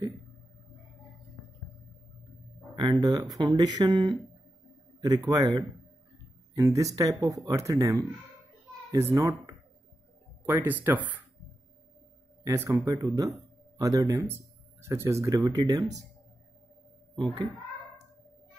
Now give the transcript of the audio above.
Okay. And foundation required in this type of earth dam is not quite stiff as compared to the other dams such as gravity dams. Okay.